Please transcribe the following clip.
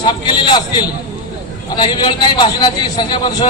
छाप केलेले असतील. आता ही वेळ नाही भाषणाची. संजय बनसोडे.